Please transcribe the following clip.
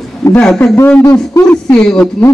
Да, как бы он был в курсе, вот мы.